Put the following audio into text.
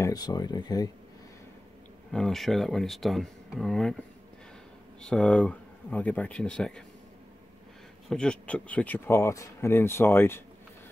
Outside, okay, and I'll show that when it's done. Alright, so I'll get back to you in a sec. So I just took the switch apart, and inside